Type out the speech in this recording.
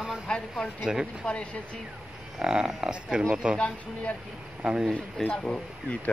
যাই হোক, আজকের মতো আমি এই ইটা।